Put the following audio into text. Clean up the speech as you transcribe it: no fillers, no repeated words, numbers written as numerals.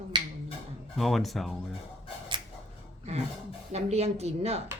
ต้องมาวันนี้อ่ะ อ๋อ วันเสาร์นะ อ่ะ ลำเลียงกิ๋นเนอะ